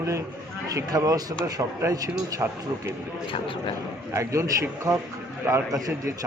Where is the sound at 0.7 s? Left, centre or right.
Right.